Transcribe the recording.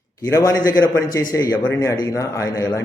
కీరవాణి దగ్గర పనిచేసే ఎవరిని అడిగినా ఆయన ఎలాంటి.